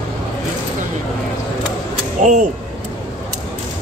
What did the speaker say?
오!